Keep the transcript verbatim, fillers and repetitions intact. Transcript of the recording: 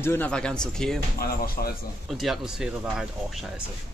Döner war ganz okay. Meiner war scheiße. Und die Atmosphäre war halt auch scheiße.